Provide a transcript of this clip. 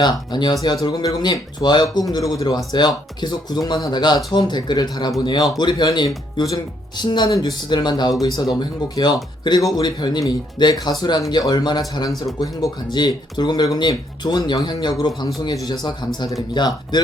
안녕하세요 돌곰별곰님, 좋아요 꾹 누르고 들어왔어요. 계속 구독만 하다가 처음 댓글을 달아보네요. 우리 별님 요즘 신나는 뉴스들만 나오고 있어 너무 행복해요. 그리고 우리 별님이 내 가수라는 게 얼마나 자랑스럽고 행복한지. 돌곰별곰님 좋은 영향력으로 방송해주셔서 감사드립니다. 늘.